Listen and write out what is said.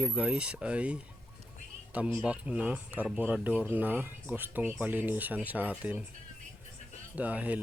Guys ay tambak na karburador na gustong palinisan sa atin dahil.